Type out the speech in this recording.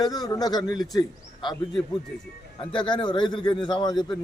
లేదు, రెండో కారు నీళ్ళు ఇచ్చేయి, ఆ బ్రిడ్జి పూర్తి చేసి. అంతేకాని రైతులకి ఎన్ని సమాధానం చెప్పి.